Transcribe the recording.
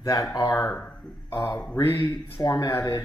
that are reformatted.